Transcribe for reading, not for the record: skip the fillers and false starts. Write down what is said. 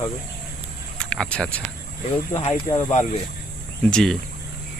হবে। আচ্ছা আচ্ছা। এগুলো তো হাইটে আরো বাড়বে। জি।